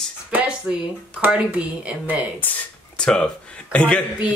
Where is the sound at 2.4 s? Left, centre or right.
Left.